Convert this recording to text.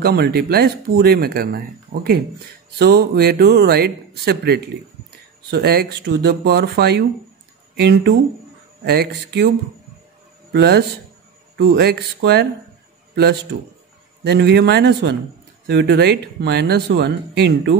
का multiply इस पूरे में करना है। Okay, so we have to write separately. So x to the power 5 into x cube plus 2x square plus 2. Then we have minus 1, so we have to write minus 1 into.